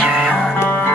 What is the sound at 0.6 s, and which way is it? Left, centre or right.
Music, left.